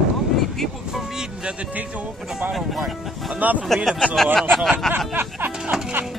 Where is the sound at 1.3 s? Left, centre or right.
Centre.